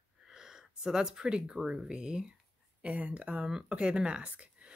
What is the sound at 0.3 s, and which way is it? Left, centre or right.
Speech, centre.